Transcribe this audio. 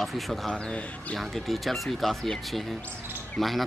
काफ़ी सुधार है, यहाँ के टीचर्स भी काफ़ी अच्छे हैं, मेहनत।